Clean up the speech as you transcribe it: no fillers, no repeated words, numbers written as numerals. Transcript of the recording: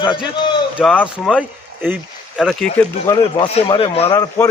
আছে, যাওয়ার সময় এই একটা কেকের দোকানের বাঁশে মারে, মারার পরে।